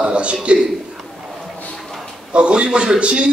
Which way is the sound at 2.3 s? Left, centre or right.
Right.